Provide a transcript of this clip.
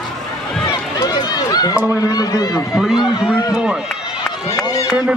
Following individuals, please report.